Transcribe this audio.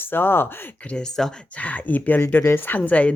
그래서 자, 이 별들을 상자에.